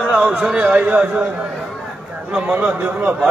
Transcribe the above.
અવસરે આવ્યા છો અને મને દેવનો.